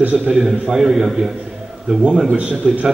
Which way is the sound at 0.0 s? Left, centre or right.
Right.